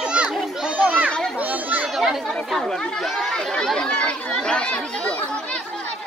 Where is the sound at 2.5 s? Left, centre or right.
Centre; by 5.2 s left.